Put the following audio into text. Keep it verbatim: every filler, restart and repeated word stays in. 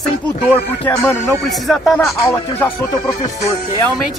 Sem pudor, porque, mano, não precisa estar na aula que eu já sou teu professor. Realmente.